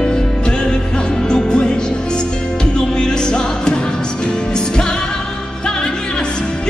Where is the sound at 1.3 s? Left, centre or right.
Centre.